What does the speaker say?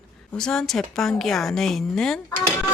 우선 제빵기 안에 있는